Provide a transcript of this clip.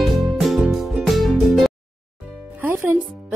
Hi friends,